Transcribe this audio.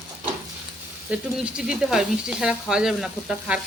তো একটু মিষ্টি দিতে হয়, মিষ্টি ছাড়া খাওয়া যাবে না, থোরটা খার।